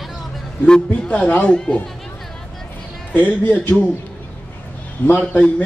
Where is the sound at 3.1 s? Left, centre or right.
Left.